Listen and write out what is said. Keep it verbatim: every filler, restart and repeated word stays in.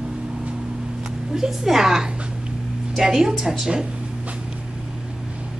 What is that? Daddy will touch it.